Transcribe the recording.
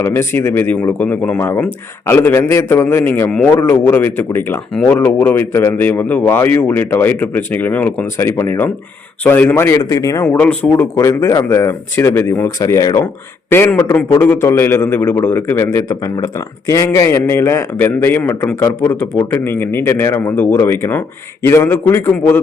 சீதபேதி உங்களுக்கு வந்து குணமாகும். அல்லது வெந்தயத்தை வந்து நீங்கள் மோரில் ஊற வைத்து குடிக்கலாம். மோரில் ஊற வைத்த வெந்தயம் வந்து வாயு உள்ளிட்ட வயிற்று பிரச்சனைகளுமே உங்களுக்கு வந்து சரி பண்ணிடும். ஸோ இந்த மாதிரி எடுத்துக்கிட்டிங்கன்னா உடல் சூடு குறைந்து அந்த சீதபேதி உங்களுக்கு சரியாயிடும். பேன் மற்றும் பொடுகு தொல்லையிலிருந்து விடுபடுவதற்கு வெந்தயத்தை பயன்படுத்தலாம். தேங்காய் எண்ணெயில் வெந்தயம் மற்றும் கற்பூரத்தை போட்டு நீங்கள் நீண்ட நேரம் வந்து ஊற வைக்கணும். இதை வந்து குளிக்கும் போது